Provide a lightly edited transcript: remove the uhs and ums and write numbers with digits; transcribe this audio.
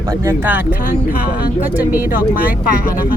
บรรยากาศข้างทางก็จะมีดอกไม้ป่านะคะ